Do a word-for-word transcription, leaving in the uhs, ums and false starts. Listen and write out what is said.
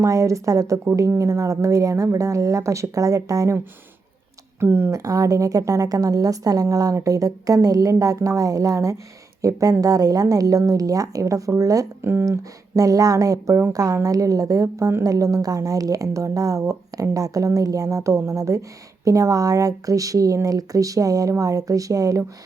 ഒരു സ്ഥലത്ത് കൂടി ഇങ്ങനെ നടന്നു വരികയാണ്. ഇവിടെ നല്ല പശുക്കളെ കെട്ടാനും ആടിനെ കെട്ടാനൊക്കെ നല്ല സ്ഥലങ്ങളാണ് കേട്ടോ. ഇതൊക്കെ നെല്ലുണ്ടാക്കുന്ന വയലാണ്. ഇപ്പം എന്താ അറിയില്ല, നെല്ലൊന്നുമില്ല. ഇവിടെ ഫുള്ള് നെല്ലാണ് എപ്പോഴും കാണലുള്ളത്. ഇപ്പം നെല്ലൊന്നും കാണാനില്ല, എന്തുകൊണ്ടാവോ ഉണ്ടാക്കലൊന്നും ഇല്ല എന്നാണ് തോന്നണത്. പിന്നെ വാഴ കൃഷി, നെൽകൃഷി ആയാലും വാഴക്കൃഷി ആയാലും.